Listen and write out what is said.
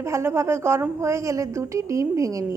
ভালোভাবে গরম হয়ে গেলে দুটি ডিম ভেঙে নিই।